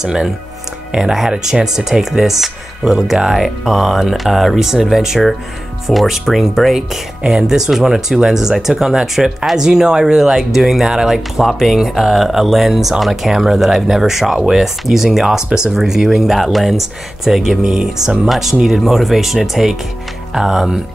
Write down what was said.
And I had a chance to take this little guy on a recent adventure for spring break, and this was one of two lenses I took on that trip. As you know, I really like doing that. I like plopping a lens on a camera that I've never shot with, using the auspice of reviewing that lens to give me some much needed motivation to take